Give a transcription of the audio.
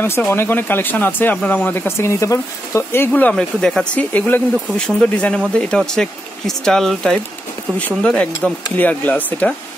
অনেক অনেক কালেকশন আছে, আপনারা ওনাদের কাছ থেকে নিতে পারবেন। তো এইগুলো আমরা একটু দেখাচ্ছি, এগুলো কিন্তু খুবই সুন্দর ডিজাইনের মধ্যে। এটা হচ্ছে ক্রিস্টাল টাইপ, খুবই সুন্দর, একদম ক্লিয়ার গ্লাস এটা।